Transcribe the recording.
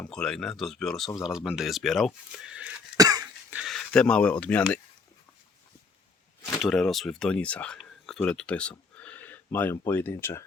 Kolejne do zbioru są, zaraz będę je zbierał. Te małe odmiany, które rosły w donicach, które tutaj są, mają pojedyncze.